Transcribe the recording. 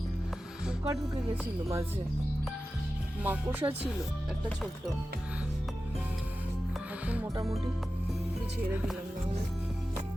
পোকা ঢুকে গেছিল মাঝে, মাকড়সা ছিল একটা ছোট্ট, এখন মোটামুটি ঝেড়ে দিলাম, নাহলে।